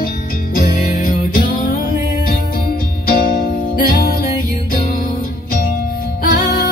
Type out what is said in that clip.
Well, darling, now that you're gone, I